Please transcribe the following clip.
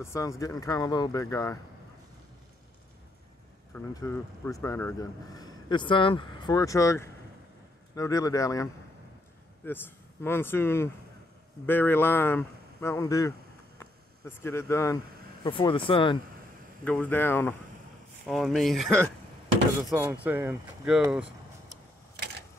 The sun's getting kind of low, big guy. Turn into Bruce Banner again. It's time for a chug. No dilly-dallying. This Monsoon Berry Lime Mountain Dew. Let's get it done before the sun goes down on me, as the song saying goes.